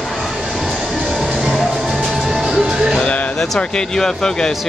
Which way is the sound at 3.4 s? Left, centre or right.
Centre.